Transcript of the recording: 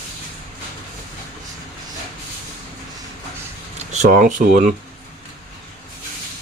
20